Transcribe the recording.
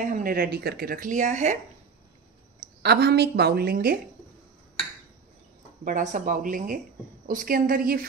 हमने रेडी करके रख लिया है। अब हम एक बाउल लेंगे, बड़ा सा बाउल लेंगे, उसके अंदर ये।